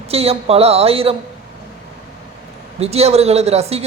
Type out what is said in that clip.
நிச்சயம் பல ஆயிரம் விஜய் அவர்களது ரசிகர்.